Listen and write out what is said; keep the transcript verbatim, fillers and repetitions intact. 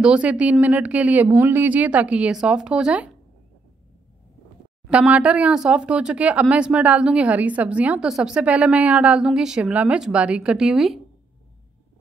दो से तीन मिनट के लिए भून लीजिए ताकि ये सॉफ्ट हो जाए। टमाटर यहाँ सॉफ्ट हो चुके हैं। अब मैं इसमें डाल दूंगी हरी सब्जियाँ। तो सबसे पहले मैं यहाँ डाल दूंगी शिमला मिर्च बारीक कटी हुई।